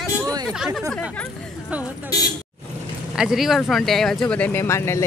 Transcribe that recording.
આજ રિવરફ્રન્ટે આવ્યા છો બધા મહેમાનને લઈ.